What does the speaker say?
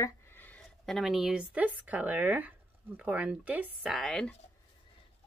Then I'm going to use this color and pour on this side.